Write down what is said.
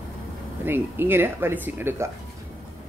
പിന്നെ ഇങ്ങനെ വലിച്ചെടുക്കുക.